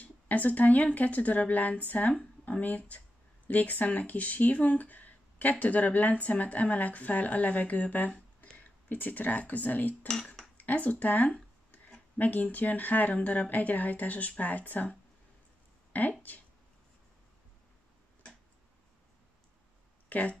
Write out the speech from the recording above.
Ezután jön 2 darab láncszem, amit légszemnek is hívunk. 2 darab láncszemet emelek fel a levegőbe. Picit ráközelítek. Ezután megint jön 3 darab egyrehajtásos pálca. 1, 2.